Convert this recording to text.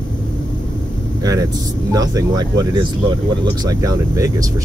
And it's nothing like what it looks like down in Vegas for